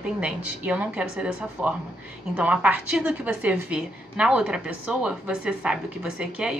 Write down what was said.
Dependente, e eu não quero ser dessa forma. Então, a partir do que você vê na outra pessoa, você sabe o que você quer.